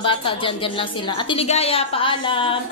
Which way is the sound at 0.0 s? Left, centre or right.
Centre.